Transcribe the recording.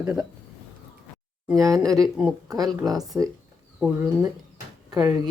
ഞാൻ ഒരു 3/4 ഗ്ലാസ് ഉഴുന്ന് കഴുകി.